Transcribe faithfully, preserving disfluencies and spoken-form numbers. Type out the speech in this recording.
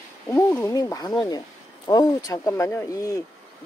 어머, 루밍 만 원이야. 어우, 잠깐만요. 이.